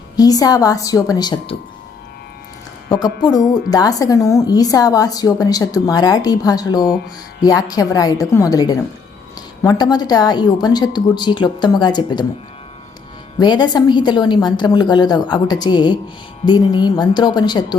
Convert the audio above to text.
ఈశావాస్యోపనిషత్తు. ఒకప్పుడు దాసగణు ఈశావాస్యోపనిషత్తు మరాఠీ భాషలో వ్యాఖ్య వ్రాయుటకు మొదలెడెను. మొట్టమొదట ఈ ఉపనిషత్తు గూర్చి క్లుప్తముగా చెప్పెదము. వేద సంహితలోని మంత్రములు గల అగుటచే దీనిని మంత్రోపనిషత్తు.